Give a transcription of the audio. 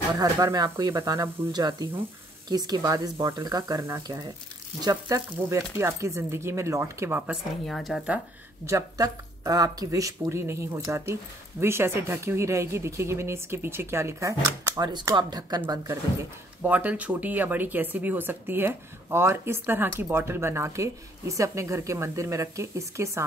और हर बार मैं आपको ये बताना भूल जाती हूँ कि इसके बाद इस बॉटल का करना क्या है। जब तक वो व्यक्ति आपकी ज़िंदगी में लौट के वापस नहीं आ जाता, जब तक आपकी विश पूरी नहीं हो जाती, विश ऐसे ढकी हुई रहेगी, दिखेगी भी नहीं इसके पीछे क्या लिखा है, और इसको आप ढक्कन बंद कर देंगे। बॉटल छोटी या बड़ी कैसी भी हो सकती है, और इस तरह की बॉटल बना के इसे अपने घर के मंदिर में रख के इसके सामने।